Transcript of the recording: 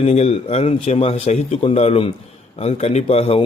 நீங்கள் நிச்சயமாக சகித்து கொண்டாலும் கண்டிப்பாக.